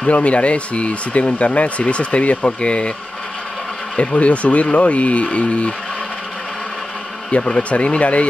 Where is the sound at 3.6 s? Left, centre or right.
Centre.